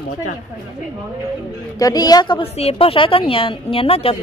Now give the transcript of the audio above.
Cho đi á, có bác sĩ bao sai có nhà nhà nó cho.